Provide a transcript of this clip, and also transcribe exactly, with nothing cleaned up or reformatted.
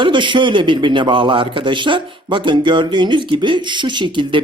Da şöyle birbirine bağlı arkadaşlar. Bakın gördüğünüz gibi şu şekilde.